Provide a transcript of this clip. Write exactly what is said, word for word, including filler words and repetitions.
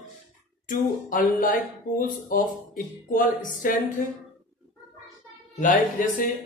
Two unlike poles of equal strength, like जैसे।